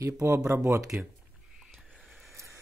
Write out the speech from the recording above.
И по обработке.